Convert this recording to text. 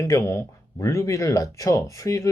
경우 물류비를 낮춰 수익을